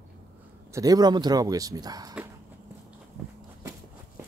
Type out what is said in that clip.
자, 내부로 한번 들어가 보겠습니다.